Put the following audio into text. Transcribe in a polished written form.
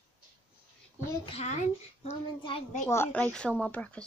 You can film inside, but What, like film our breakfast?